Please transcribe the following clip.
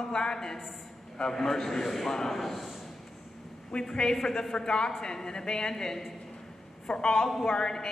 Gladness. Have mercy upon us. We pray for the forgotten and abandoned, for all who are in